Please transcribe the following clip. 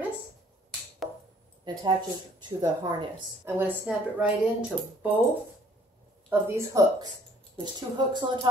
Attaches to the harness. I'm going to snap it right into both of these hooks. There's two hooks on the top.